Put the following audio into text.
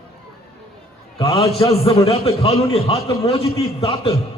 काळाच्या जबड्यात घालून हात मोजती दात.